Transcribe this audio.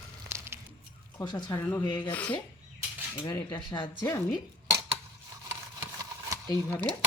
খোসা ছাড়ানো হয়ে গেছে। এবার এটার সাহায্যে আমি এইভাবে।